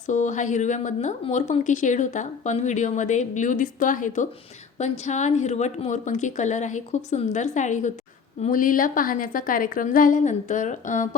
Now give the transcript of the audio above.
So हा हिरव्यामधनं मोरपंखी shade होता, पण व्हिडिओमध्ये ब्ल्यू दिसतो आहे तो, पण छान हिरवट मोरपंखी कलर आहे. खूप सुंदर साडी होती. मुलीला पाहण्याचा कार्यक्रम झाल्यानंतर.